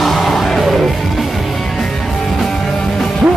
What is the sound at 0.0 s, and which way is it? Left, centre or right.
Music, centre.